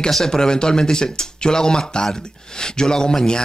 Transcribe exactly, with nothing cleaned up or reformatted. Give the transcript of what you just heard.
Que hacer, pero eventualmente dicen, yo lo hago más tarde, yo lo hago mañana.